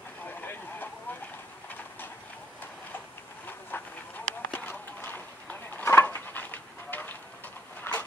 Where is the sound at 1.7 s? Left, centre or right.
Left.